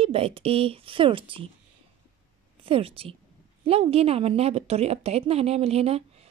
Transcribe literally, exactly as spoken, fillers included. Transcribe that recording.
بقت إيه؟ تلاتين، تلاتين. لو جينا عملناها بالطريقة بتاعتنا هنعمل هنا.